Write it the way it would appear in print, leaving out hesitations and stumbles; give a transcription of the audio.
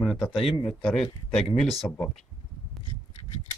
من التطعيم طريقة تجميل الصبار.